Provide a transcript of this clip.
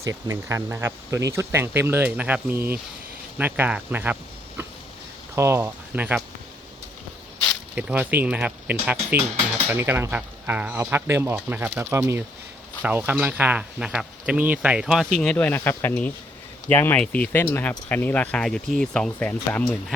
เสร็จ1คันนะครับ ตัวนี้ชุดแต่งเต็มเลยนะครับ มี หน้ากากนะครับ ท่อนะครับ เป็นท่อซิ่งนะครับ เป็นพักซิ่งนะครับ ตอนนี้กำลังพักเอาพักเดิมออกนะครับ แล้วก็มีเสาค้ำหลังคานะครับ จะมีใส่ท่อซิ่งให้ด้วยนะครับคันนี้ ยางใหม่4เส้นนะครับ คันนี้ราคาอยู่ที่